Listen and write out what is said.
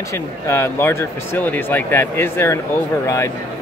Mentioned larger facilities like that. Is there an override?